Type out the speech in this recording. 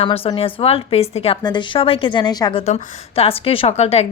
আমার Sonia's world page থেকে আপনাদের সবাইকে জানাই স্বাগতম। তো আজকে সকালটা একদম